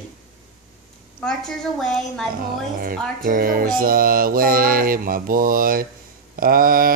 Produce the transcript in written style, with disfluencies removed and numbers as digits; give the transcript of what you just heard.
Archers away, my boys. Archers away, my boy.